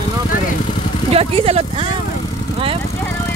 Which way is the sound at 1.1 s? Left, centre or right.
Right.